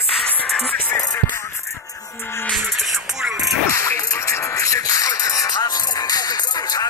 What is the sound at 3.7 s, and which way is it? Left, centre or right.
Music, left.